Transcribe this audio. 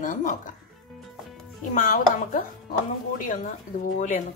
നോക്കാം. ഈ മാവ് നമുക്ക് ഒന്നും കൂടി ഒന്ന് ഇതുപോലെ ഒന്ന്